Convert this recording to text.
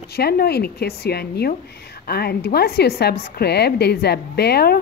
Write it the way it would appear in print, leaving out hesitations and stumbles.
Channel in case you are new. And once you subscribe, there is a bell.